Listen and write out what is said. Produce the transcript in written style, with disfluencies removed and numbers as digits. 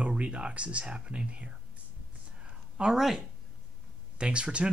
Redox is happening here. All right. Thanks for tuning.